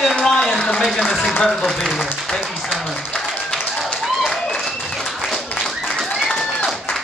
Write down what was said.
And Ryan for making this incredible video. Thank you so much.